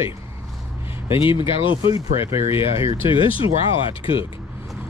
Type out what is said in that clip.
And you even got a little food prep area out here too. This is where I like to cook.